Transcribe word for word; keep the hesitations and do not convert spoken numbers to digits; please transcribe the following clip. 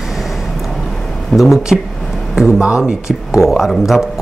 너무 깊, 그 마음이 깊고 아름답고.